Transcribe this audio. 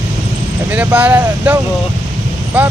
Kami na bahala, Dong. Oo.